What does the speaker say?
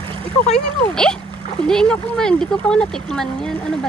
Ikaw kainin mo. Eh, hindi nga ko, hindi ko pa natikman yan. Ano ba?